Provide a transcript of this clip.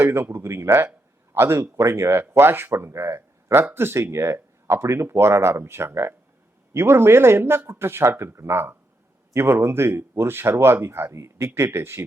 கொடுக்குறீங்களே, அது குறைங்க, குவாஷ் பண்ணுங்க, ரத்து செய்யுங்க அப்படின்னு போராட ஆரம்பிச்சாங்க. இவர் மேல என்ன குற்றச்சாட்டு இருக்குன்னா, இவர் வந்து ஒரு சர்வாதிகாரி, டிக்டேட்டர்ஷிப்.